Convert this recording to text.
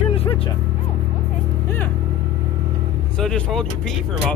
Turn the switch on. Oh, okay. Yeah. So just hold your P for about